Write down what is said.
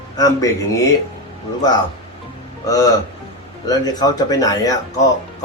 ห้ามเบรกอย่างนี้รู้เปล่า เออ แล้วเนี่ยเขาจะไปไหนอ่ะก็